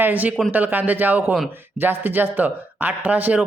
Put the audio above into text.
80 quintal कांद्याची आवक होऊन जास्तीत जास्त 1800.